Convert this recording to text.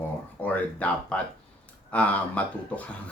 Or dapat matuto kang.